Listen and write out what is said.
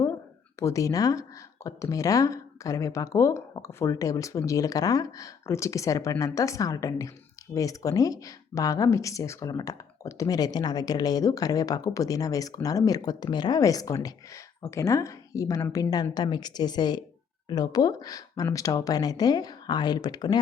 పుదీనా, కొత్తిమీర, కరివేపాకు, ఒక full table spoon జీలకర్ర, రుచికి సరిపడినంత సాల్ట్ అండి వేసుకొని బాగా మిక్స్ చేసుకోవాలన్నమాట. కొత్తిమీర అయితే నా దగ్గర లేదు, కరివేపాకు పుదీనా వేసుకున్నాను, మీరు కొత్తిమీర వేసుకోండి. ఓకేనా? ఈ మనం పిండి అంతా మిక్స్ చేసే లోపు మనం స్టవ్ పైన అయితే ఆయిల్ పెట్టుకుని.